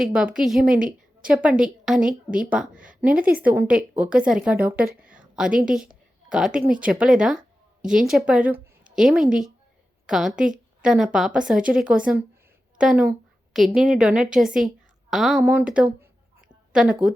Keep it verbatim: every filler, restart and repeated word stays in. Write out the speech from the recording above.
బాబుకి ఏమైంది చెప్పండి అని దీప నిలదీస్తూ ఉంటే ఒక్కసారిగా డాక్టర్, అదేంటి కార్తీక్ మీకు చెప్పలేదా? ఏం చెప్పారు? ఏమైంది? కార్తీక్ తన పాప సర్జరీ కోసం తను కిడ్నీని డొనేట్ చేసి ఆ అమౌంట్తో తన కూతురు.